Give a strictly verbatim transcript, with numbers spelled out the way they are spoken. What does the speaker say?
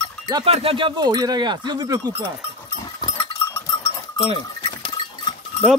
La parte anche a voi ragazzi, non vi preoccupate. Tony.